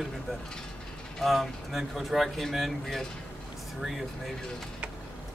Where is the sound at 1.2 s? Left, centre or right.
Centre.